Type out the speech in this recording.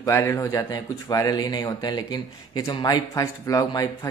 Viral हो जाते हैं, कुछ वायरल ही नहीं होते हैं। लेकिन ये जो my first blog my first